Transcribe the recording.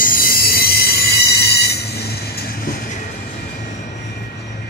(no speech)